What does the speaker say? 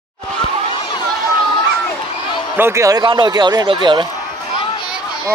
Đổi kiểu đi con, đổi kiểu đi, đổi kiểu đi.